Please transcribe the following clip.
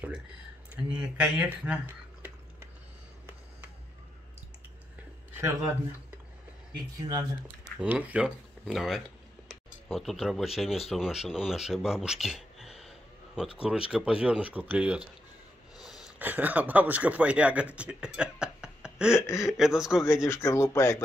Что ли? Не, конечно. Все, ладно. Идти надо. Ну все, давай. Вот тут рабочее место у нашей бабушки. Вот курочка по зернышку клюет. А бабушка по ягодке. Это сколько этих шкарлупаек?